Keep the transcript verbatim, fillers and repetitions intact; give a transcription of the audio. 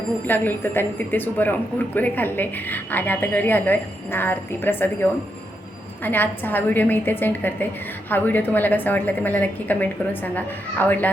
भूक लागलेली तर त्यांनी तिथेच उभं राहून कुरकुरे खाल्ले आणि आता घरी आलो आहे ना आरती प्रसाद घेऊन. आणि आजचा हा व्हिडिओ मी इथेच एंड करते. हा व्हिडिओ तुम्हाला कसा वाटला ते मला नक्की कमेंट करून सांगा. आवडला.